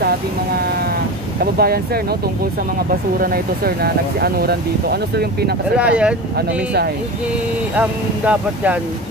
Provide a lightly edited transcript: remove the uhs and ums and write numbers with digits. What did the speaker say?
Sa ating mga kababayan, sir, no, tungkol sa mga basura na ito, sir, na nagsianuran dito. Ano, sir, yung pinaka Wala yan. Ano, mensahe? Hindi ang dapat yan.